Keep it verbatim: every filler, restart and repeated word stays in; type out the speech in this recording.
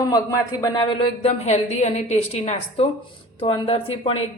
મગમાંથી બનાવેલો એકદમ હેલ્ધી અને ટેસ્ટી નાસ્તો. તો અંદરથી પણ એક.